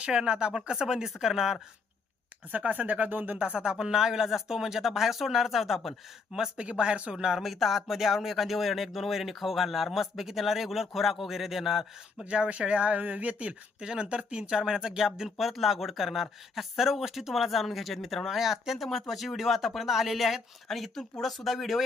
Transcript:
शेळ्यांना आता आपण कसं बंदिस्त करणार? सकाळ संध्याकाळ 2-2 तासात आपण नावेला असतो, म्हणजे आता बाहेर सोडणारच आहोत आपण, मस्तपैकी बाहेर सोडणार. मग इथं आतमध्ये आणून एखादी वैरण, एक दोन वैरणी खाऊ घालणार, मस्तपैकी त्यांना रेग्युलर खुराक वगैरे देणार. मग ज्यावेळेस शेळ्या येतील त्याच्यानंतर 3-4 महिन्याचा गॅप देऊन परत लागवड करणार. ह्या सर्व गोष्टी तुम्हाला जाणून घ्यायच्या आहेत मित्रांनो, आणि अत्यंत महत्त्वाचे व्हिडिओ आतापर्यंत आलेले आहेत आणि इथून पुढे सुद्धा व्हिडिओ.